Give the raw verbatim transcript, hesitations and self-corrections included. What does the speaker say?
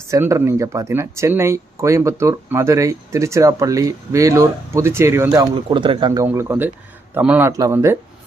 Centre நீங்கள் பார்த்தீங்கன்னா சென்னை, கோயம்புத்தூர், மதுரை, திருச்சிராப்பள்ளி, வேலூர், புதுச்சேரி வந்து அவங்களுக்கு கொடுத்துருக்காங்க. உங்களுக்கு வந்து தமிழ்நாட்டில் வந்து.